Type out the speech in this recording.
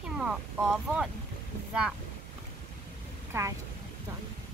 Imamo ovo za karton.